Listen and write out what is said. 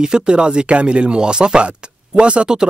في الطراز كامل المواصفات. وستطرح.